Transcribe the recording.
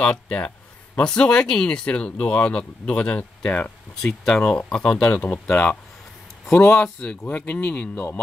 あって、マスオがやけにいいねしてる動画あるな、動画じゃなくて、ツイッターのアカウントあるなと思ったら、フォロワー数502人の。